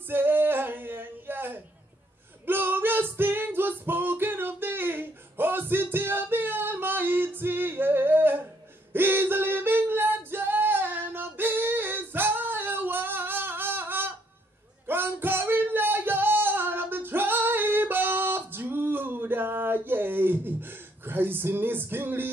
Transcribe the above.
Say, yeah. Glorious things were spoken of thee, O city of the Almighty, yeah. He's a living legend of this hour, conquering lion of the tribe of Judah, yeah. Christ in his kingly.